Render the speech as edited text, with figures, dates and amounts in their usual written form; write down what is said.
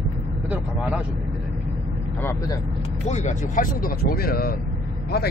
그대로 가만 놔주면 됩니다. 이렇게. 가만 그냥 고기가 지금 활성도가 좋으면은 바닥.